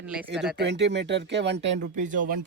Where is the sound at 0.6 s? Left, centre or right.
Right.